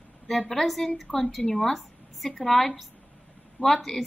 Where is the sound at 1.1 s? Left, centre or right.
Left.